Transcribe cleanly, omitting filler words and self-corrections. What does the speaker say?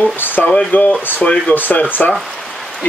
Z całego swojego serca.